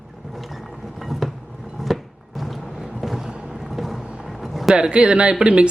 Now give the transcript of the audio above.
இருக்குது. இதை நான் எப்படி மிக்ஸ்